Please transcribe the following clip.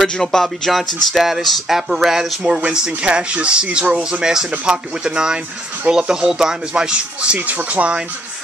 Original Bobby Johnson status, apparatus, more Winston Cassius, C's rolls a mass in the pocket with the 9, roll up the whole dime as my seats recline.